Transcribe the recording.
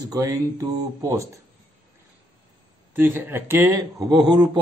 Going to post. ঠিক একে হুবহু ৰূপত।